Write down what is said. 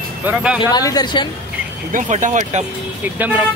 बरोबर. हिमालय दर्शन. एकदम फटाफट. एकदम.